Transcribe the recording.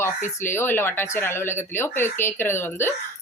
ஆஃபீஸ்லேயோ இல்லை வட்டாட்சியர் அலுவலகத்திலேயோ போய் கேட்குறது வந்து.